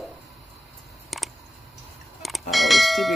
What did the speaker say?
I will still be.